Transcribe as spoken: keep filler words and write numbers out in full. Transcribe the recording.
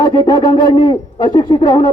जेठा गांगर्णी अशिक्षित राहून.